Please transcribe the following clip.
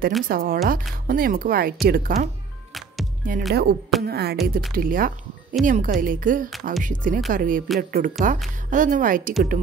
തരം സവാള ഒന്ന് നമുക്ക് വഴറ്റിയെടുക്കാം. ഞാനിവിടെ ഉപ്പൊന്നും ആഡ് ചെയ്തിട്ടില്ല. ഇനി നമുക്കതിലേക്ക് ആവശ്യത്തിന് കറിവേപ്പില ഇട്ട് കൊടുക്കുക. അതൊന്ന് വഴറ്റി കിട്ടുമ്പോൾ.